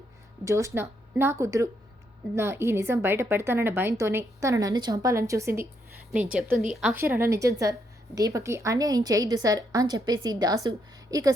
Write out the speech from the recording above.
జ్యోత్స్న నా కూతురు, నా ఈ నిజం బయట పెడతానన్న భయంతోనే తను నన్ను చంపాలని చూసింది. నేను చెప్తుంది అక్షరాల నిజం సార్. దీపకి అన్యాయం చేయొద్దు సార్ అని చెప్పేసి దాసు ఇక.